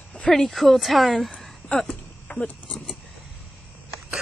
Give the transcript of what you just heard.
Pretty cool time. But.